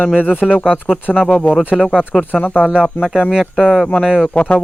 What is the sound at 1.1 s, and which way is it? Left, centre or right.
Speech, left.